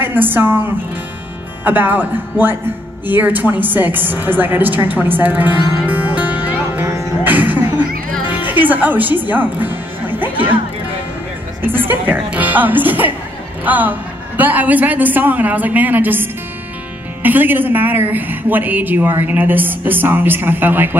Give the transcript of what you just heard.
Writing the song about what year 26 was like. I just turned 27. He's like, oh, she's young. I'm like, thank you. It's the skincare. Just kidding. But I was writing the song and I was like, man, I feel like it doesn't matter what age you are. You know, this song just kind of felt like what